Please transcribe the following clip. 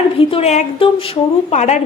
ভিতরে একদম সরু পাড়ার।